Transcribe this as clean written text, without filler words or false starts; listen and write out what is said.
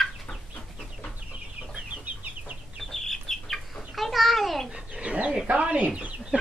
I got him. Yeah, you caught him.